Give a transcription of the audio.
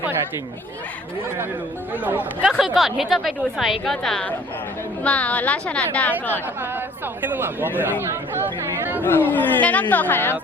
แท้จริง ก็คือก่อนที่จะไปดูไซต์ก็จะ มาราชนัดดาก่อน แนะนำตัวค่ะแนะนำ